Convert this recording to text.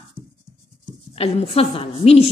المفضلة. من.